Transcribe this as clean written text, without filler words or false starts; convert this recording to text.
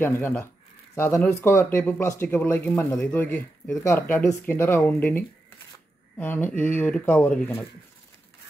ആണ് കണ്ട. സാധാരണ ഒരു square type plastic കവറിലേക്കും വന്നത്. ഇത് നോക്കി, ഇത് കറക്റ്റ് ആ ഡിസ്കിന്റെ റൗണ്ടിന് ആണ് ഈ ഒരു കവർ ഇരിക്കണത്.